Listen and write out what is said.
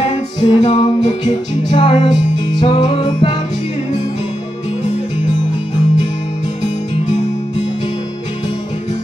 Dancing on the kitchen tiles, it's all about you.